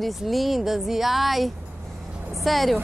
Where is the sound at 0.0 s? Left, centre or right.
Centre.